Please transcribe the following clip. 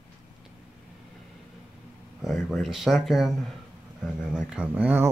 I wait a second, and then I come out.